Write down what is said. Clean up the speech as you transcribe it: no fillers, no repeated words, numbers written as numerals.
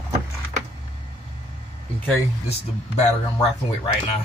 Okay, this is the battery I'm rocking with right now.